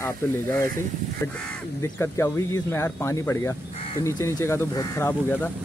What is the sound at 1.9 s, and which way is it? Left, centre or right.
Speech, centre.